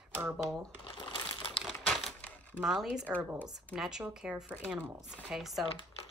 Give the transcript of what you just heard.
Herbal. Molly's Herbals, natural care for animals. Okay, so